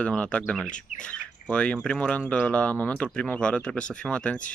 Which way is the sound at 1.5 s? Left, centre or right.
Centre.